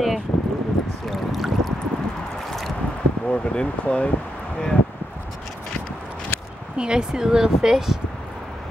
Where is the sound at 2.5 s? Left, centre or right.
Centre.